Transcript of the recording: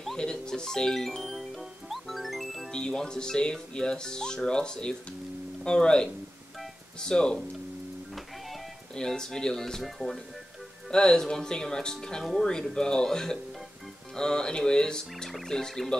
Hit it to save. Do you want to save? Yes, sure, I'll save. Alright. So, yeah, this video is recording. That is one thing I'm actually kind of worried about. Anyways, talk to this Goomba.